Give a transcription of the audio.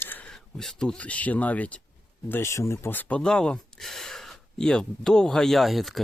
Ось тут ще навіть дещо не поспадало. Є довга ягідка.